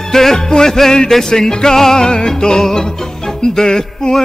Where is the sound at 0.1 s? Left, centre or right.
Centre.